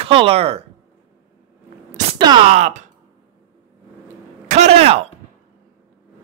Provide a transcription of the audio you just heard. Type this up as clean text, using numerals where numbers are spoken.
Color. Stop. Cut it out.